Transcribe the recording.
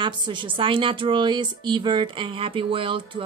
Apps such as iNaturalist, eBird, and HappyWhale to